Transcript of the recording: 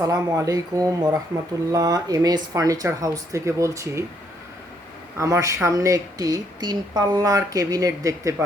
আসসালামু আলাইকুম রহমতুল্লাহ। MS furniture house থেকে বলছি। আমার সামনে একটি তিন পাল্লার ক্যাবিনেট দেখতে।